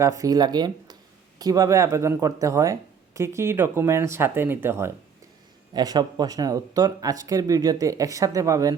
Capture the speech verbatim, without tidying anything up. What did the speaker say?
ফি লাগে, কিভাবে আবেদন করতে হয়, কী কী ডকুমেন্টস সাথে নিতে হয়, এসব প্রশ্নের উত্তর আজকের ভিডিওতে একসাথে পাবেন।